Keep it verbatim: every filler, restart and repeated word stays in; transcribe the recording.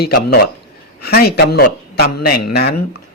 ที่กำหนด ให้กำหนดตำแหน่งนั้น